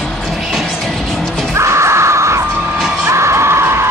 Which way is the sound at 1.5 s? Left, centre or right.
Right.